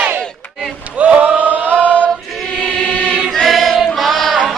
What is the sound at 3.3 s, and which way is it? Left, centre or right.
Choir, centre.